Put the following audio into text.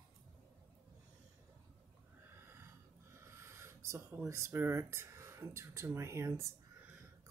So Holy Spirit, enter to my hands.